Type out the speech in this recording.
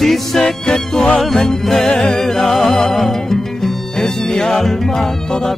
Dice que tu alma entera es mi alma toda.